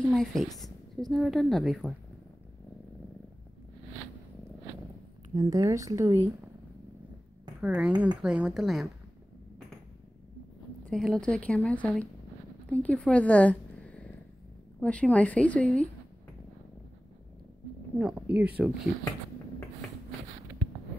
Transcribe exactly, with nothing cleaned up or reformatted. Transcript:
My face. She's never done that before. And there's Louie purring and playing with the lamp. Say hello to the camera, Zoe. Thank you for the washing my face, baby. No, you're so cute.